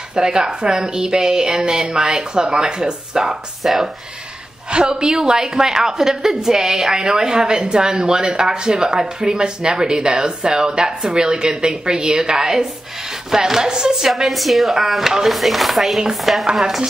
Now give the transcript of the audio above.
that I got from eBay, and then my Club Monaco socks. So hope you like my outfit of the day. I know I haven't done one, actually I pretty much never do those, so that's a really good thing for you guys. But let's just jump into all this exciting stuff I have to